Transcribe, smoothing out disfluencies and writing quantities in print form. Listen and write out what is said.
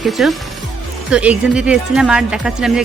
দেখেছো। তো এক্সাম দিতে এসেছিলাম আর দেখাচ্ছিলাম যে।